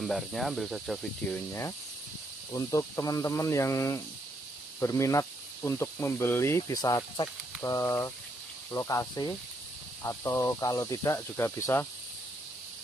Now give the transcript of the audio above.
Gambarnya, ambil saja videonya. Untuk teman-teman yang berminat untuk membeli bisa cek ke lokasi, atau kalau tidak juga bisa.